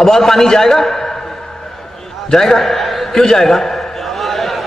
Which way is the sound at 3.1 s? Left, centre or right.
Centre.